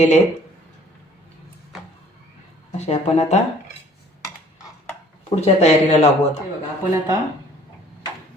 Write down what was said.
आहेत. असे आपण आता पुढच्या तयारीला लागू. आता बघा, आपण आता.